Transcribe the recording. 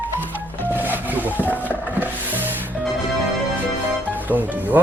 요거. 동기와.